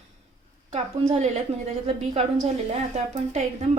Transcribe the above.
कापून झालेल्या आहेत, म्हणजे त्याच्यातलं बी काढून झालेलं आहे. आता आपण त्या एकदम